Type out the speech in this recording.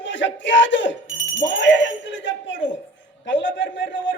ಶಕ್ತಿಯಾದ ಮಾಯ ಎಂಕಲು ಜಪ್ಪಡು ಕಲ್ಲ ಬೆರ್ಮೇರ್ನವರು.